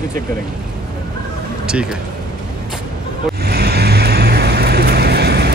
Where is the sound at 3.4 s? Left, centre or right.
Right.